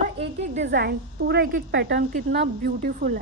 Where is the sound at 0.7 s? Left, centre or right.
Right.